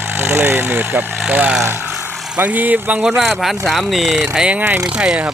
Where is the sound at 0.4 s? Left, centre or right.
Right.